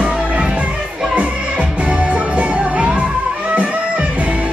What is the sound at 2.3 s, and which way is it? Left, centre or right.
Music, right.